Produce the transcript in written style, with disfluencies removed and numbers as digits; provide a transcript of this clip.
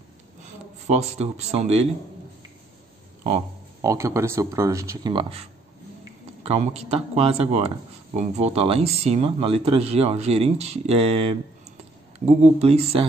Força a interrupção dele. Ó, ó o que apareceu pra gente aqui embaixo. Calma que tá quase agora. Vamos voltar lá em cima, na letra G, ó, gerente, Google Play Service.